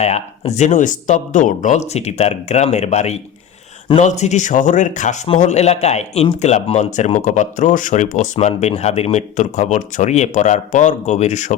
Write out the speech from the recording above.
যেন স্তব্ধ নলছিটি তার গ্রামের বাড়ি। নলছিটি শহরের খাসমহল এলাকায় ইনকিলাব মঞ্চের মুখপাত্র শরীফ ওসমান বিন হাদির মৃত্যুর খবর ছড়িয়ে পড়ার পর গভীর শোক।